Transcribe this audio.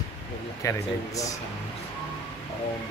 Candidates.